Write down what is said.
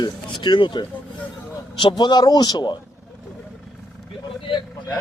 Скинути. Щоб вона рушила.